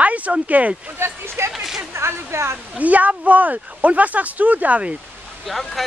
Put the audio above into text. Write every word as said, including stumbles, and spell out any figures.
Weiß und Gelb. Und dass die Stempelkissen alle werden. Jawohl. Und was sagst du, David? Wir haben keine.